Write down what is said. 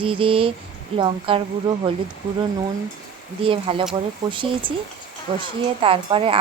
জিরে, লঙ্কার গুঁড়ো, হলুদ গুঁড়ো, নুন দিয়ে ভালো করে কষিয়েছি। কষিয়ে তারপরে।